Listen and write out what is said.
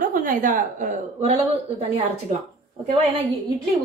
கொஞ்சம் இதாக ஓரளவு தனியாக அரைச்சிக்கலாம். ஓகேவா? ஏன்னா இட்லி.